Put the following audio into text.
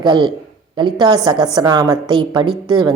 லலிதா சகஸ்ரநாமத்தை படித்து.